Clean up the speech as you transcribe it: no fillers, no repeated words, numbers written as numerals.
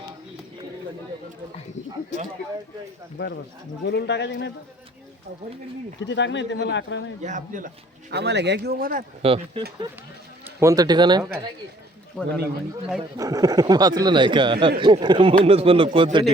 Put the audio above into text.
बरं बरं, गोलूल टाकायचे नाही तर किती टाक नाही ते मला आकडा नाही. आम्हाला घ्या की हो. हां, कोणतं ठिकाण आहे? वाचलं नाही का? म्हणूनच म्हणलं कोणतं.